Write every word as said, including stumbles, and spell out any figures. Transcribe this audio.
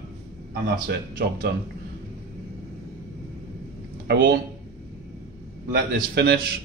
And that's it, job done. I won't let this finish.